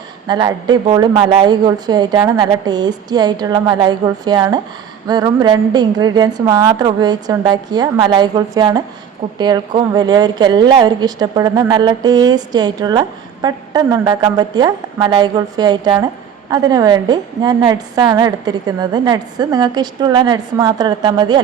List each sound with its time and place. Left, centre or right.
0.3 s a woman's voice: centre